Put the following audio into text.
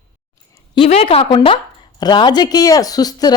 ఇవే కాకుండా రాజకీయ సుస్థిర.